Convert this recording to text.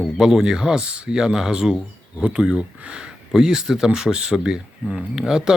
В балоні газ, я на газу готую поїсти там щось собі. А так.